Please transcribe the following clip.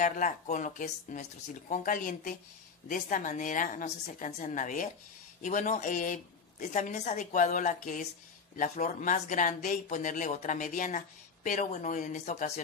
Con lo que es nuestro silicón caliente de esta manera, no sé si alcanzan a ver. Y bueno, también es adecuado la que es la flor más grande y ponerle otra mediana, pero bueno, en esta ocasión.